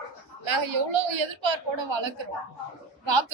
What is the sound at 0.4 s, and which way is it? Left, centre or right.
A woman's voice, right.